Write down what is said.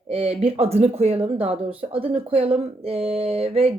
Bir adını koyalım, daha doğrusu adını koyalım ve